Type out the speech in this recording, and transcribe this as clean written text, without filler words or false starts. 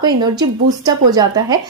Energy boost up हो जाता है।